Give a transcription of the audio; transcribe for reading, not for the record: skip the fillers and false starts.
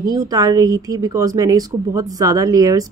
नहीं उतार रही थी because मैंने इसको बहुत ज़्यादा लेयर्स।